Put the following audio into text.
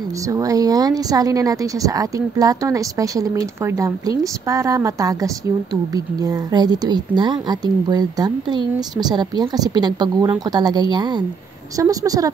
So ayan, isali na natin siya sa ating plato na specially made for dumplings para matagas yung tubig niya. Ready to eat na ang ating boiled dumplings. Masarap yan kasi pinagpaguran ko talaga yan. So mas masarap.